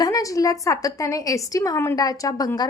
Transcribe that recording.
बुलढाणा जिल्ह्यात सातत्याने ST महामंडळाच्या भंगार.